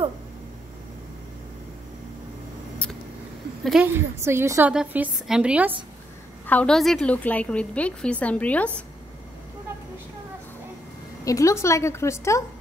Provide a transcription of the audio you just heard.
Okay, so you saw the fish embryos. How does it look like, Ritvik, fish embryos? It looks like a crystal.